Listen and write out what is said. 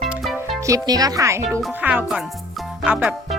คลิปนี้ก็ถ่ายให้ดูคร่าวๆก่อน เอาแบบ